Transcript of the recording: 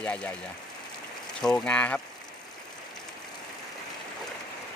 อย่าอย่าอย่า โชว์งาครับ